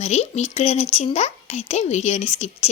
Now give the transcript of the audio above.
మరి మీకు కూడా నచ్చిందా? అయితే వీడియోని స్కిప్